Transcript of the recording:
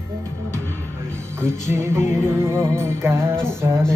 唇を重ね。